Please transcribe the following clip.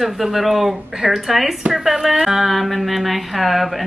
Of the little hair ties for Bella. And then I have an